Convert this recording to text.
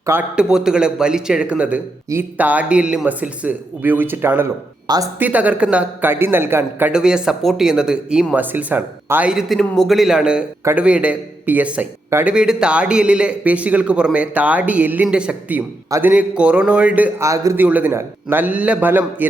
കാട്ടുപോത്തുകളെ വലിച്ചിഴക്കുന്നത് ഈ താടിയെല്ല് മസിൽസ് ഉപയോഗിച്ചിട്ടാണല്ലോ. അസ്ഥി തകർക്കുന്ന കടി നൽകാൻ കടുവയെ സപ്പോർട്ട് ചെയ്യുന്നത് ഈ മസിൽസാണ്. 1000-നും മുകളിലാണ് കടുവയുടെ PSI. കടുവയുടെ താടിയെല്ലിലെ പേശികൾക്ക് പുറമെ താടിയെല്ലിന്റെ ശക്തിയും അതിന് കൊറോണോയിഡ് ആകൃതിയുള്ളതിനാൽ നല്ല ബലം.